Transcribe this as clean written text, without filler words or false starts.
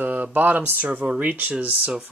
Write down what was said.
The bottom servo reaches, so